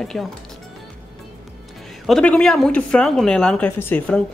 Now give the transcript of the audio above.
Aqui, ó. Eu também comia muito frango, né, lá no KFC. Frango.